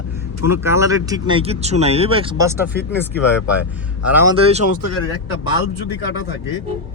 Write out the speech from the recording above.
কোনো কালারের ঠিক নাই, কিচ্ছু নাই। এই বাসটা ফিটনেস কিভাবে পায়? আর আমাদের এই সমস্ত গাড়ির একটা বাল্ব যদি কাটা থাকে।